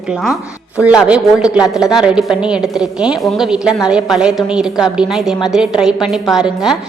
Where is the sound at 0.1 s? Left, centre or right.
Centre.